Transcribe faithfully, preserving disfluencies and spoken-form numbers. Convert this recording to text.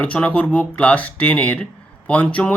আলোচনা করব ক্লাস টেনের পঞ্চম।